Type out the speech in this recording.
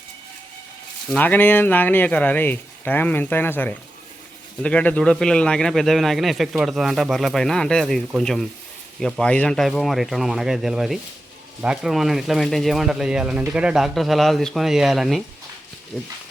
నాగనీయకరా రే, time ఎంతైనా సరే. ఎందుకంటే దూడ పిల్లలు నాకినా పెద్దవి నాకినా ఎఫెక్ట్ పడుతుంది అంట బర్రెల పైన. అంటే అది కొంచెం ఇక పాయిజన్ టైపు మరి ఎట్లనో మనకైతే తెలియదు. డాక్టర్ మనం ఎట్లా మెయింటైన్ చేయమంటే అట్లా చేయాలని, ఎందుకంటే డాక్టర్ సలహాలు తీసుకొని చేయాలని.